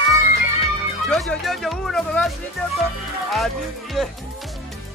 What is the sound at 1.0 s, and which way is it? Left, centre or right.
Speech, centre.